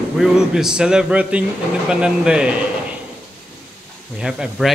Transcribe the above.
We will be celebrating Independence Day. We have a break.